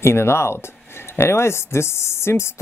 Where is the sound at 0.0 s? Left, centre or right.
Left.